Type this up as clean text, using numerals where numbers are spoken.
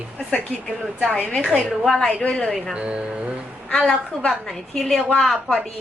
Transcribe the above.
สะกิดกันรู้ใจไม่เคยรู้อะไรด้วยเลยนะ เออ อ่ะแล้วคือแบบไหนที่เรียกว่าพอดี